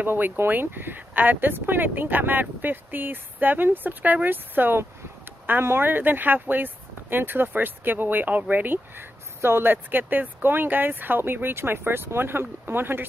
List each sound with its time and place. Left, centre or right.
0.0 s speech: right